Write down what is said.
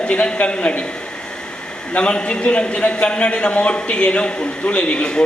ಕನ್ನಡಿ ನಮ್ಮನ್ನು ತಿದ್ದುನಂಚಿನ ಕನ್ನಡಿ ನಮ್ಮ ಒಟ್ಟಿಗೆ ಉಪ್ಪುಂಡು ತುಳೆನಿಗ್ಲು.